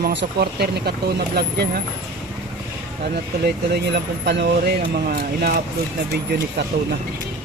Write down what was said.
Mga supporter ni Katuna Vlog dyan ha. Sana tuloy-tuloy nyo lang pong panoorin ang mga ina-upload na video ni Katuna.